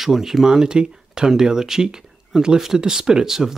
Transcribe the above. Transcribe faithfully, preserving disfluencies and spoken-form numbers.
Shown humanity, turned the other cheek, and lifted the spirits of